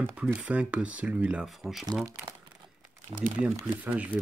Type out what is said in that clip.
Plus fin que celui-là, franchement. Il est bien plus fin, je vais